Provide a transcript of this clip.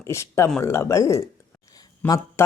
ഇഷ്ടമുള്ളവൾ. മത്ത.